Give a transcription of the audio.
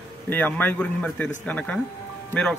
ఈ అమ్మాయి గురించి మరి తెలుసు కనుక మీరు.